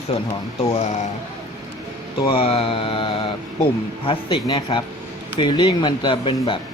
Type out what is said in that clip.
ส่วนของตัวปุ่มพลาสติกเนี่ยครับ feeling มันจะเป็นแบบ